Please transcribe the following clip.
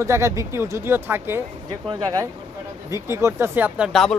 জায়গায় বিক্রি যদিও থাকে, যে কোনো জায়গায় বিক্রি করতেছে আপনার ডাবল।